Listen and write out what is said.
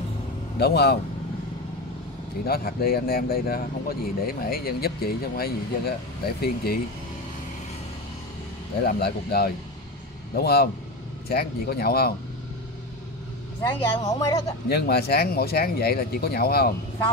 Đúng không? Chị nói thật đi, anh em đây là không có gì để mà ấy dân giúp chị chứ không phải gì chứ á, để khuyên chị để làm lại cuộc đời, đúng không? Sáng chị có nhậu không? Sáng giờ ngủ mới thức á. Nhưng mà sáng, mỗi sáng vậy là chị có nhậu không? Không.